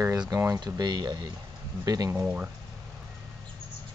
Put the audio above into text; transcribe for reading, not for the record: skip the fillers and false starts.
There is going to be a bidding war.